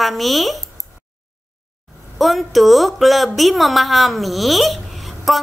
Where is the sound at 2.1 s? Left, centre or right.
Centre.